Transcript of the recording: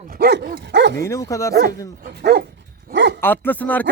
Neyini bu kadar sevdin? Atlas'ın arka.